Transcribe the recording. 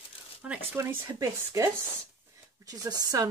Our next one is Hibiscus, which is a sun